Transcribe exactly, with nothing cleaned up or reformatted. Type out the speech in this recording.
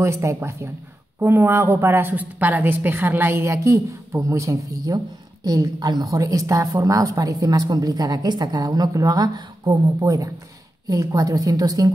Esta ecuación. ¿Cómo hago para, para despejar la y de aquí? Pues muy sencillo. El, a lo mejor esta forma os parece más complicada que esta, cada uno que lo haga como pueda. El cuatrocientos cincuenta.